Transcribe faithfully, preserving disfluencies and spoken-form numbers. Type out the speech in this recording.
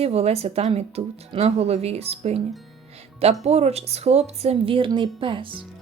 Олеся там і тут, на голові і спині. Та поруч з хлопцем вірний пес.